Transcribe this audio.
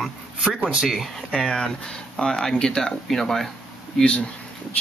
frequency, and I can get that, you know, by using